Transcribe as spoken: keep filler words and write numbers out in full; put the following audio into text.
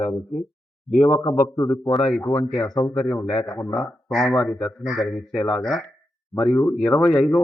కాబట్టి ఏ ఒక్క భక్తుడికి కూడా ఎటువంటి అసౌకర్యం లేకుండా స్వామివారి దర్శనం కలిగించేలాగా మరియు ఇరవై ఐదో.